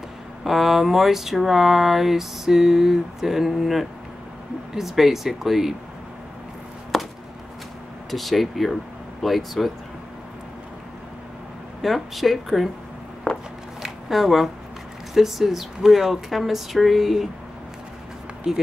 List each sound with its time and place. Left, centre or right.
0.4 s speech: centre
6.9 s chop: centre
8.1 s speech: centre
11.8 s speech: centre
13.3 s a sound: left
13.8 s a sound: centre
15.1 s speech: centre
18.4 s speech: centre